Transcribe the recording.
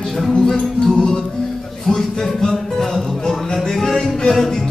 Juventud, fuiste espantado por la negra ingratitud.